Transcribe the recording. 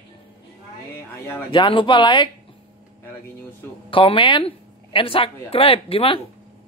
Nih, ayah lagi. Jangan lupa like, Ayah lagi nyusu. Comment, and subscribe. Gimana?